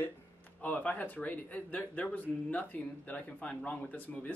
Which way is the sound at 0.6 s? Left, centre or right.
Left.